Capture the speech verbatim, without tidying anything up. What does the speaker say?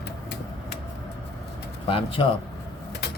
ความชอบ